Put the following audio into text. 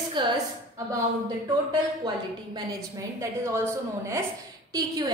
Discuss about the total quality management, that is also known as TQM.